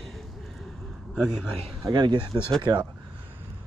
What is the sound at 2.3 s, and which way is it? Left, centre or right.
Speech, right.